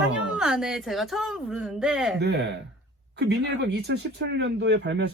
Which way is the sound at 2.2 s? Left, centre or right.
Right.